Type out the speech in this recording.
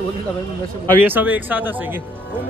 अब ये सब एक साथ हंसेंगे।